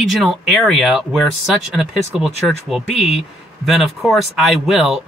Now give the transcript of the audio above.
Regional area where such an Episcopal church will be, then of course I will.